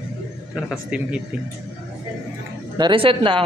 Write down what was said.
Ito naka-steam heating. Na-reset na.